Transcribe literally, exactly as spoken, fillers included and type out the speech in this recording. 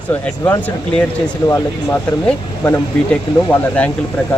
So advanced clear చేసిన వాళ్ళకి మాత్రమే మనం బీటెక్లో వాళ్ళ ర్యాంకుల ప్రకారం.